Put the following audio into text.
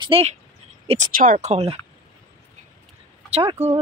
It's charcoal. Charcoal.